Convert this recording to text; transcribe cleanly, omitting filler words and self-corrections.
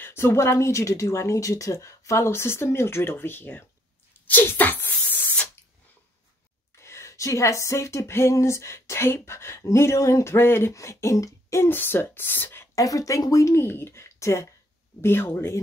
So what I need you to do, I need you to follow Sister Myldred over here. Jesus! She has safety pins, tape, needle and thread, and inserts. Everything we need to be holy.